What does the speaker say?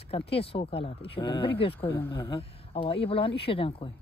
Tez sovuq oladi. Ishidan bir ko'z qo'y bunga. Ava, bularni ishidan qo'y.